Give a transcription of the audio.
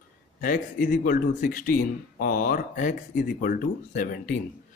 X is equal to 16 or x is equal to 17.